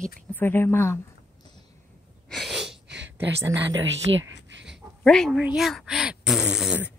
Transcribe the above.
Waiting for their mom. There's another here. Right, Marielle?